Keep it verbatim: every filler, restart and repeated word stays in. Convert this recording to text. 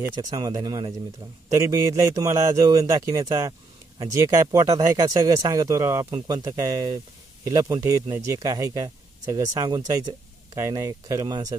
ह्याच्यात समाधानी मानायचे मित्रांनो. तरी बी लई तुम्हाला जवळ दाखिण्याचा आणि जे काय पोटात आहे का सगळं सांगतो राव आपण, कोणतं काय हे लपून ठेवत नाही. जे काय आहे का सगळं सांगून जायचं, काय नाही खरं माणसं.